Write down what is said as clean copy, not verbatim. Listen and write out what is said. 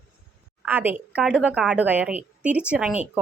അതെ, കടുവ കാടുകയറി. തിരിച്ചിറങ്ങി.